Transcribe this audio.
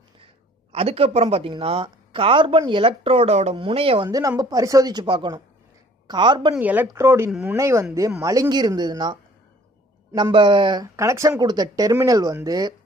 அதுக்கப்புறம் பார்த்திங்கன்னா கார்பன் எலக்ட்ரோடோட முனையை வந்து நம்ம பரிசோதித்து பார்க்கணும். கார்பன் எலக்ட்ரோடின் முனை வந்து மழுங்கி இருந்ததுன்னா நம்ம கனெக்ஷன் கொடுத்த டெர்மினல் வந்து